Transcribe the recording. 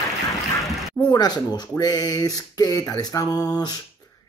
Muy buenas amigos culés, ¿qué tal estamos?